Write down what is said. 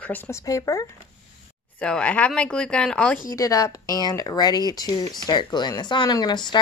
Christmas paper. So I have my glue gun all heated up and ready to start gluing this on. I'm going to start